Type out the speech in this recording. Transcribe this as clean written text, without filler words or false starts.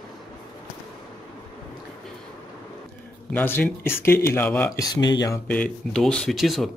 नाज़रीन, इसके अलावा इसमें यहाँ पे दो स्विचेस होते।